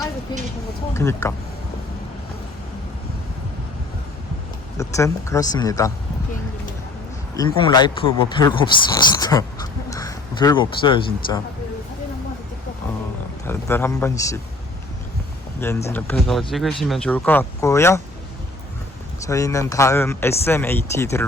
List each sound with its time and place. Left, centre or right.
0.9 s speech: centre
4.8 s speech: centre
7.3 s speech: centre
13.5 s speech: centre
15.6 s speech: centre
19.2 s speech: centre